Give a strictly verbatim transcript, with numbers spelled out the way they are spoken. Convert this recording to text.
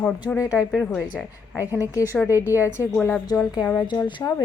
ঝরঝরে টাইপের হয়ে যায়। আর এখানে কেশর রেডি আছে, গোলাপ জল, কেওড়া জল সব।